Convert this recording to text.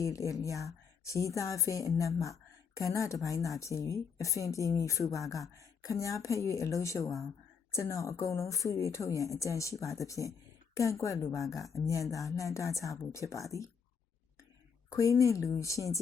လျားရေးသားဖင်အနက်မှကဏ္ဍတစ်ပိုင်းသာဖြစ်၍အဖင်ပြေမည်ဆိုပါကခမည်းဖက်၍အလုံးရှုပ်အောင်ကျွန်တော်အကုန်လုံးစု၍ထုတ်ရန်အကြံရှိပါသဖြင့်ကန့်ကွက်လိုပါကအမြန်သာလှမ်းတားချဖို့ဖြစ်ပါသည်။ခွေးနှင့်လူရှင်။